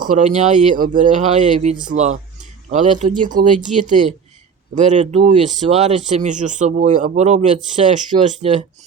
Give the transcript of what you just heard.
Охороняє, оберігає від зла. Але тоді, коли діти вередують, сваряться між собою або роблять все щось.